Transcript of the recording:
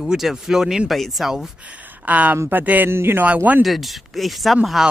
Would have flown in by itself. But then, I wondered if somehow.